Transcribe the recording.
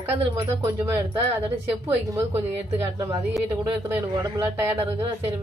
உட்காந்துருக்கும் போது தான் கொஞ்சமாக எடுத்தேன். அதோட செப்பு வைக்கும்போது கொஞ்சம் எடுத்து காட்டினேன். அதையும் வீட்டை கூட எடுத்தா எனக்கு உடம்புலாம் டயர்டாக இருக்கு. சரி.